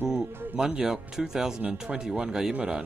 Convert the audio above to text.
U mandya 2021 ga imara.